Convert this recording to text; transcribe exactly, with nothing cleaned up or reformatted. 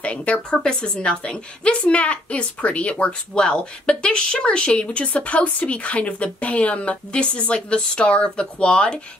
Their purpose is nothing. This matte is pretty, it works well, but this shimmer shade, which is supposed to be kind of the bam, this is like the star of the quad,